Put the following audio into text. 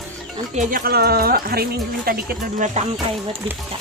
Nanti aja kalau hari Minggu minta dikit dua tangkai buat Dikta.